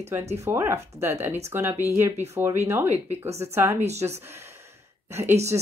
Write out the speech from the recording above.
2024 after that, and it's gonna be here before we know it, because the time is just